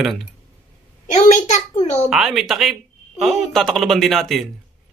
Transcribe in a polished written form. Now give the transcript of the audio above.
Ganun. Yung may taklob. Ay, may takip. Oh, tatakloban din natin.